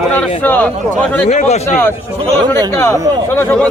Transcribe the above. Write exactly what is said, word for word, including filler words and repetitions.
পনেরোশো, পনেরোশো টাকা, পঞ্চাশ, ষোলোশো টাকা, ষোলোশো।